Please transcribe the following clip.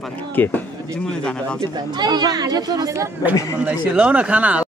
के? लौ न खाना।